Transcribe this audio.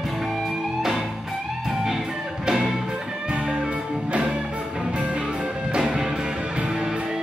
(no speech)